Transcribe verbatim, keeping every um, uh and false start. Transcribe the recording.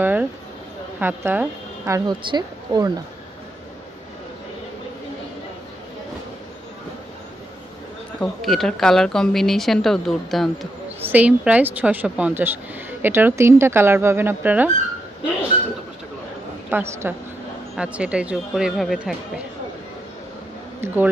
হাতা আর হচ্ছে ওড়না। ওকে, এটার কালার কম্বিনেশনটাও দুর্দান্ত। সেম প্রাইস ছয়শো পঞ্চাশ। এটারও তিনটা কালার পাবেন আপনারা, পাঁচটা। আচ্ছা, এটাই যে উপরে এভাবে থাকবে। গোল্ড।